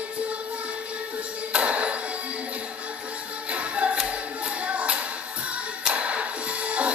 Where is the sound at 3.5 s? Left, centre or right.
Right.